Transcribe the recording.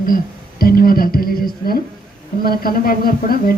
ధన్యవాదాలు తెలియజేస్తున్నాను. మన కన్నబాబు గారు కూడా.